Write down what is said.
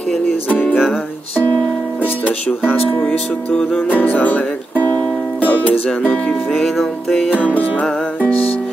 Aqueles legais, festa, churrasco, isso tudo nos alegra. Talvez ano que vem não tenhamos mais.